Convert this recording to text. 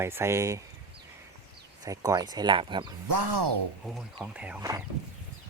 ใส่ก้อยใส่ลาบครับ ว้าว โอ้ยของแท้ของแท้